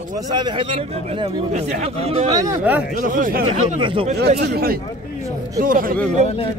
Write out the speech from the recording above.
وصافي حيضرب. يلا خش بعتو. دور حي.